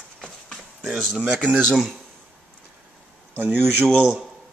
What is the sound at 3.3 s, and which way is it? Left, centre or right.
Speech, right.